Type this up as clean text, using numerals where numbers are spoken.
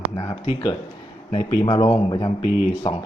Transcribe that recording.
นะครับที่เกิดในปีมะโรงประจำปี